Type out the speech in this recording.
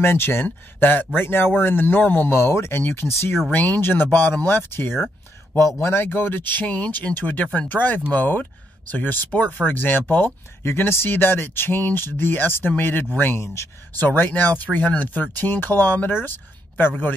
Mention that right now we're in the normal mode and you can see your range in the bottom left here. Well, when I go to change into a different drive mode, so here's sport, for example, you're going to see that it changed the estimated range. So right now, 313 kilometers. If I ever go to